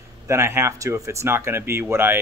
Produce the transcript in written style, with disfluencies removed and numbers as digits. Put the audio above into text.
than I have to if it's not going to be what I